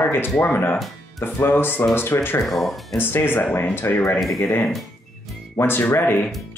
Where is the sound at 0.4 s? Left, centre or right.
Left.